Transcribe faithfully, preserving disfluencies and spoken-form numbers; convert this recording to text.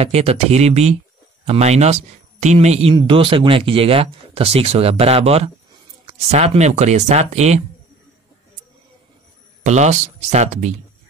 के तो three B minus तीन में इन दो से गुणा कीजिएगा तो सिक्स होगा, बराबर सात में अब करिए सात ए प्लस सात बी।